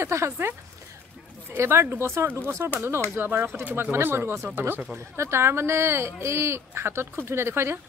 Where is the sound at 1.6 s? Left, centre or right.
Right.